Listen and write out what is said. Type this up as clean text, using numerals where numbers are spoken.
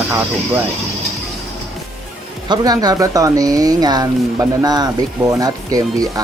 ราคาถูกด้วย ครับทุกท่านครับ และตอนนี้งาน Banana Big Bonus เกม VR.